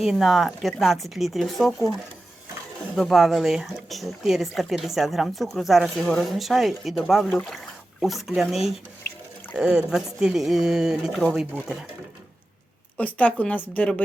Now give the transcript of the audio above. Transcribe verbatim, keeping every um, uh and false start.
І на п'ятнадцять літрів соку додали чотириста п'ятдесят грам цукру. Зараз його розмішаю і добавлю у скляний двадцятилітровий бутель. Ось так у нас буде робити.